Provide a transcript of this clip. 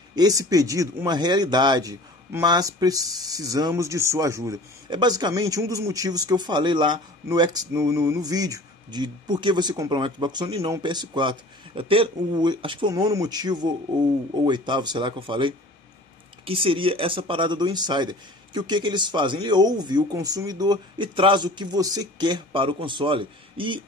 Esse pedido uma realidade, mas precisamos de sua ajuda. É basicamente um dos motivos que eu falei lá no vídeo de por que você comprar um Xbox One e não um PS4. Até acho que foi o nono motivo ou o oitavo, sei lá, que eu falei, que seria essa parada do Insider. Que o que que eles fazem? Ele ouve o consumidor e traz o que você quer para o console. E